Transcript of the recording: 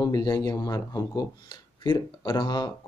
मिल जाएंगे हमको। फिर रहा।